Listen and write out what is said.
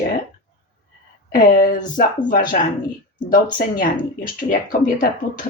Zauważani, doceniani. Jeszcze jak kobieta potrafi.